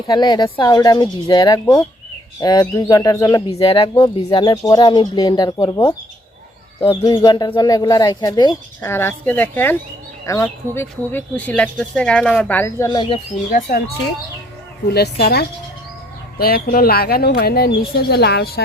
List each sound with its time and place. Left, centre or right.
0.1 s speech: centre
13.5 s speech: left
14.8 s speech: left